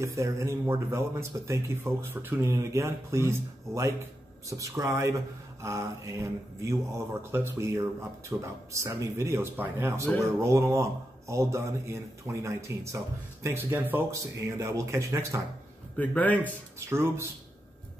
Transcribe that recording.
If there are any more developments, but thank you folks for tuning in again. Please like, subscribe, and view all of our clips. We are up to about 70 videos by now, so we're rolling along. All done in 2019. So thanks again, folks, and we'll catch you next time. Big bangs. Stroobs.